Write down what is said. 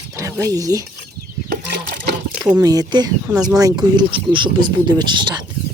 Треба її помити. Вона з маленькою ручкою, щоб без буде вичищати.